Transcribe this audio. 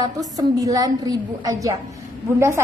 309.000 aja. Bunda.